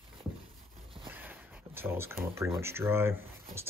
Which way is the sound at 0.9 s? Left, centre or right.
Centre.